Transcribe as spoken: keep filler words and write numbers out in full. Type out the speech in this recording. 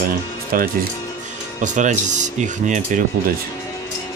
Старайтесь, постарайтесь их не перепутать.